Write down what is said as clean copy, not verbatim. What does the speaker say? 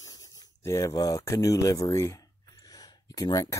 They have a canoe livery. You can rent